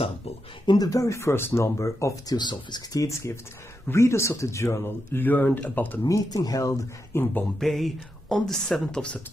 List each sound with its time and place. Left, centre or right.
0.7 s speech: left
2.2 s speech: left
3.0 s speech: left
6.0 s speech: left
7.1 s speech: left
7.6 s speech: centre